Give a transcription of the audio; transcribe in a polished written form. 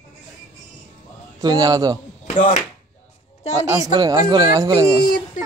Tuh nyala tuh. Jangan Awas guling, awas guling, awas guling.